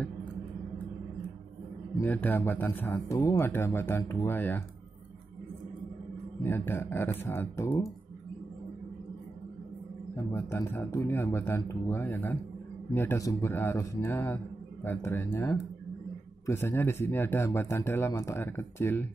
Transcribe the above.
Ini ada hambatan 1, ada hambatan 2 ya. Ini ada R1, hambatan 1, ini hambatan 2 ya kan. Ini ada sumber arusnya, baterainya. Biasanya di sini ada hambatan dalam atau R kecil.